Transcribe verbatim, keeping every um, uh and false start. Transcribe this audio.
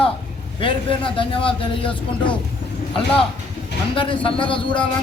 పేరు పేరున ధన్యవాదాలు తెలియజేసుకుంటూ, అల్లా అందరినీ చల్లగా చూడాలని.